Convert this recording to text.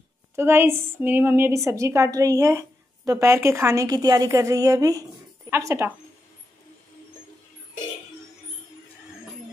तो गाइस मेरी मम्मी अभी सब्जी काट रही है, दोपहर के खाने की तैयारी कर रही है अभी। आप सटाओ।